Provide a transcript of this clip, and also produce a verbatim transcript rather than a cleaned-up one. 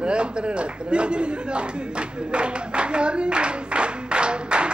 Yarimi seviyor.